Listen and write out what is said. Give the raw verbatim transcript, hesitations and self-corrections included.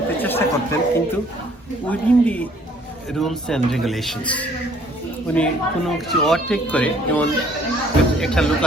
চেষ্টা করতেন, কিন্তু within the rules and regulations. উনি কোনো কিছু ওভারটেক করে, যেমন একটা লোক।